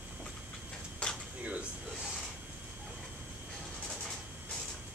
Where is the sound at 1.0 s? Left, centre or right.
Centre.